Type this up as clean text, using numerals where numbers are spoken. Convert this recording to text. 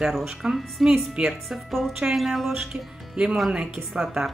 Дорожкам, смесь перцев пол чайной ложки, лимонная кислота.